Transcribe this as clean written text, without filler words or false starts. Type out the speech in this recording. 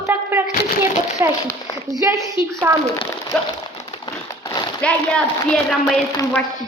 Tak praktycznie po trzeci. Ze chipsami. Ja je otwieram, bo jestem właścicielem.